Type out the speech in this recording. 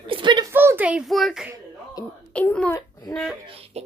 It's been a full day of work and 8 more.